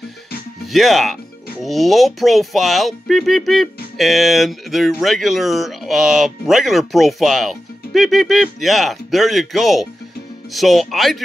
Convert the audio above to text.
Yeah, low profile, beep, beep, beep, and the regular profile, beep, beep, beep. Yeah, there you go. So I do.